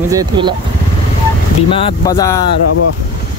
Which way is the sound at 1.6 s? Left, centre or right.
Centre.